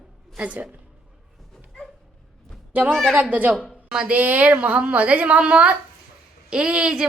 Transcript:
আচ্ছা জমা ডাক দাও, যাও। আমাদের মোহাম্মদ, এই যে মোহাম্মদ, এই যে।